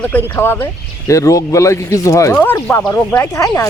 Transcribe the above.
করে খাওয়াবে। এর রোগ বেলায় কি কিছু হয়? ওর বাবা রোগ বেড়াইতে হয় না।